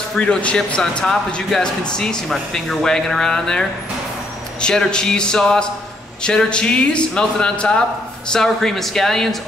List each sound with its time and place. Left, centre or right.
0.1 s speech: centre